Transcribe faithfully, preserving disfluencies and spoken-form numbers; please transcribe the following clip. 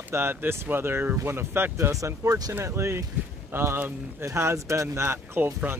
That this weather wouldn't affect us. Unfortunately, um, it has been that cold front.